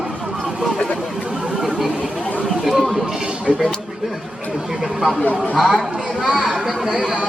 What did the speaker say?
ไปไปไปเด้อไปกันปั๊บ ทางที่ล่าจังไหนล่ะ